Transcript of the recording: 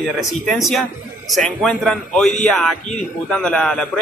De resistencia se encuentran hoy día aquí disputando la prueba.